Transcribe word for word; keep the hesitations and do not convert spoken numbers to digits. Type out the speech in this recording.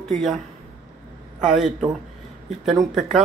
Frutilla a esto y tiene un pescado.